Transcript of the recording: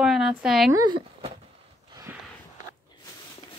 Or anything.